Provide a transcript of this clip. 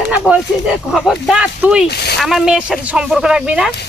না বলছি যে খবরদার তুই আমার মেয়ের সাথে সম্পর্ক রাখবি না।